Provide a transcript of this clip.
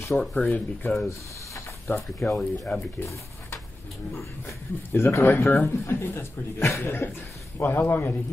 Short period because Dr. Kelly abdicated. Is that the right term? I think that's pretty good, yeah. Well, how long had he